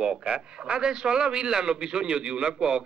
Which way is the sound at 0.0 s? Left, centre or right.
Right.